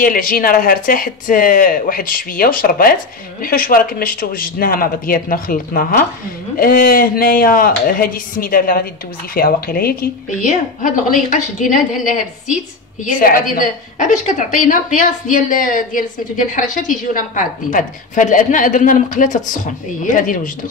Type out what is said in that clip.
العجينة راها ارتاحت واحد شوية وشربات. الحشوه راه كما شفتوا وجدناها مع بعضياتنا وخلطناها. هنايا هذه السميده اللي غادي دوزي فيها واقيلا ياكي. اييه، هاد الغليقه شديناها دهناها بالزيت، هي اللي غادي باش كتعطينا القياس ديال سميتو ديال الحريشات يجيونا مقادين. مقاد. في هاد الأثناء درنا المقله تتسخن. المقله ديال وجده.